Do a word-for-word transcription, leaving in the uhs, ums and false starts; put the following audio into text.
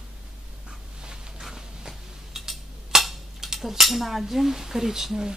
Толщина один, коричневый.